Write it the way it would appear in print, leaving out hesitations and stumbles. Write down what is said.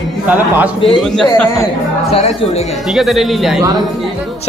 साला fast food बन जा। सारा छोड़े गए। ठीक है, तेरे लिए ले आएंगे।